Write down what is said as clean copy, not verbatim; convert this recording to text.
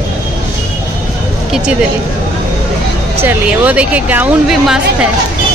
खींची दिली। चलिए, वो देखिए गाउन भी मस्त है।